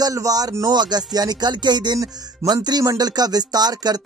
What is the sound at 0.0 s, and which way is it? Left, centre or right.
Speech, right.